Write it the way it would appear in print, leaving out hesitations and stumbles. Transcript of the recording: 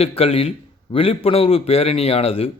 திண்டுக்கல்லில் விழிப்புணர்வு பேரணியானது.